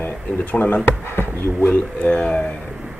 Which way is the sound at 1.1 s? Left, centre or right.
Left.